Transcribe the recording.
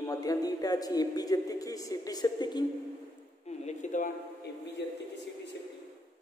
ମଧ୍ୟ ଦୁଇଟା ଅଛି। AB ଯେତିକି CD ସେତିକି। ଲେଖିଦେବା, AB ଯେତିକି CD ସେତିକି।